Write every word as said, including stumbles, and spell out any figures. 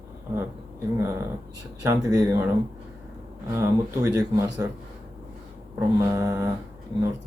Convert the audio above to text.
இவங்க சாந்தி தேவி மேடம், முத்து விஜயகுமார் சார், அப்புறம் இன்னொருத்தர்.